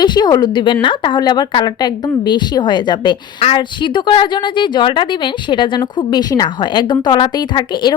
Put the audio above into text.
বেশি হলুদ দিবেন না, তাহলে আবার কালারটা একদম বেশি হয়ে যাবে। আর সিদ্ধ করার জন্য যে জলটা দিবেন সেটা যেন খুব বেশি না হয়, একদম তলাতেই থাকে।